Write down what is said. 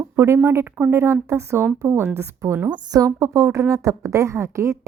ಪುಡಿ ಮಾಡಿಟ್ಕೊಂಡಿರೋಂಥ ಸೋಂಪು 1 ಸ್ಪೂನು. ಸೋಂಪು ಪೌಡ್ರನ್ನ ತಪ್ಪದೇ ಹಾಕಿ.